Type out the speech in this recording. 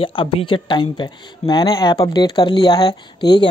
अभी के टाइम पे मैंने ऐप अपडेट कर लिया है, ठीक है।